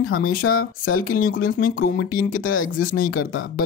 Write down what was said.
हमेशा सेल के न्यूक्लियस में क्रोमेटिन की तरह एग्जिस्ट नहीं करता।